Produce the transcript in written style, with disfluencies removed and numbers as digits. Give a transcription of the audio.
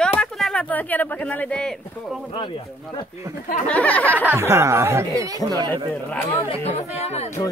Yo voy a vacunarla a todos quiero para que no le dé rabia. No le dé rabia. ¿Cómo se llama?